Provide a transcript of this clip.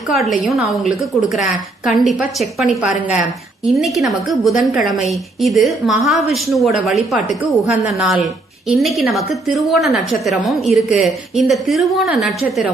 கார்ட்லயும் நான் உங்களுக்கு கொடுக்கறேன். கண்டிப்பா செக் பண்ணி பாருங்க. இன்னைக்கு நமக்கு புதன்கிழமை. இது மகாவிஷ்ணுவோட வழிபாட்டுக்கு உகந்த நாள். இன்னைக்கு நமக்கு திருவோண நட்சத்திரமும் இருக்கு. இந்த திருவோண நட்சத்திரம்.